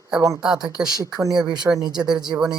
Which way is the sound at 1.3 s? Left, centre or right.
Right.